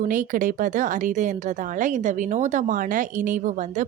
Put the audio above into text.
துணை கிடைப்பது அரிது என்றதால இந்த வினோதமான இணைவு வந்து